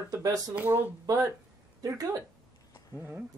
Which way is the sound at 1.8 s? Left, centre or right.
Right.